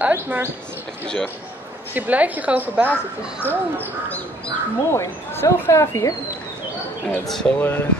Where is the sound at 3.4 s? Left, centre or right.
Left.